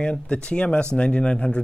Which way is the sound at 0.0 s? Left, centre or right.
Left.